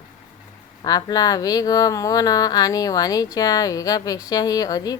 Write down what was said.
आपला वेग मन आणि वाणीच्या वेगापेक्षाही अधिक.